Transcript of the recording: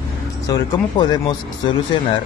Sobre cómo podemos solucionar.